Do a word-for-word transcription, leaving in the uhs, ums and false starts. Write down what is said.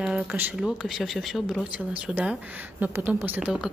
Кошелек и все-все-все бросила сюда, но потом, после того, как